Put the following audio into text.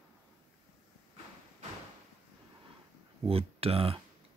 would